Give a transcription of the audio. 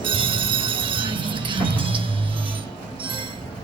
Five of a kind.